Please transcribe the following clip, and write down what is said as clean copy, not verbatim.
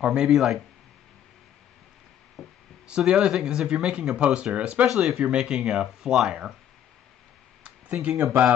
Or maybe like, so the other thing is if you're making a poster, especially if you're making a flyer, thinking about